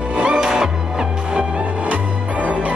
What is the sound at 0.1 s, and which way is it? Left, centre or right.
Music, right.